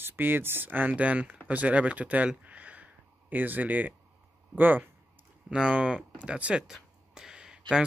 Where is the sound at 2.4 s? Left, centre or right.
Right.